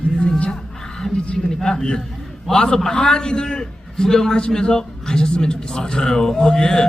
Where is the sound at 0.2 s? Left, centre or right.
Left.